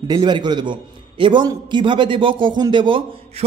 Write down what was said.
Delivery করে দেবো। এবং কিভাবে দেব, কখন দেব।